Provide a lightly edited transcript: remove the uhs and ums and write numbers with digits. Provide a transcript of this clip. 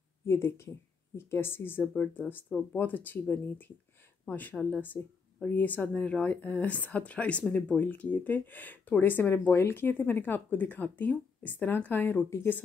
ये देखें ये कैसी ज़बरदस्त और बहुत अच्छी बनी थी माशाल्लाह से। और ये साथ मैंने साथ राइस मैंने बॉईल किए थे, थोड़े से मैंने बॉईल किए थे, मैंने कहा आपको दिखाती हूँ। इस तरह खाएं रोटी के साथ।